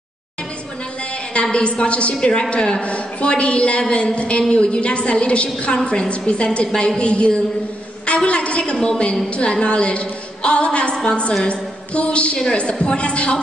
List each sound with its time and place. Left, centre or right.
1.3 s a woman's voice: left
11.4 s a sound: left
12.4 s a woman's voice: left